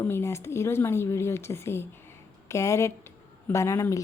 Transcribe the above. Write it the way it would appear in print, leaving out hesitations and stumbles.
మీ నేస్తం. ఈరోజు మన ఈ వీడియో వచ్చేసి carrot banana milk.